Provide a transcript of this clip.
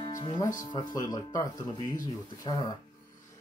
It'd be nice if I played like that, then it'd be easier with the camera.